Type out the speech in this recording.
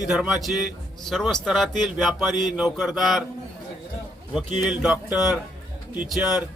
धर्माचे सर्व स्तरातील व्यापारी, नोकरदार, वकील, डॉक्टर, टीचर.